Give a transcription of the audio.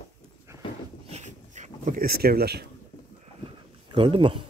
Bak eski evler. Gördün mü?